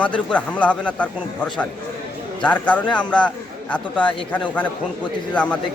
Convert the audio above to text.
আমাদের উপর হামলা হবে না তার কোনো ভরসা নেই, যার কারণে আমরা এতটা এখানে ওখানে ফোন করতেছি যে আমাদের।